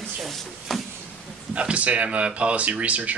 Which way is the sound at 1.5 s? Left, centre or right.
Right.